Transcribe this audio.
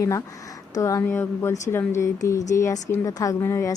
না। তো আমি বলছিলাম যে যদি যেই আইসক্রিমটা থাকবে না ওই।